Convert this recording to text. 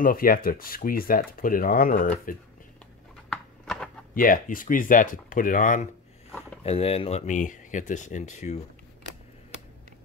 Know if you have to squeeze that to put it on or if it... Yeah, you squeeze that to put it on. And then let me get this into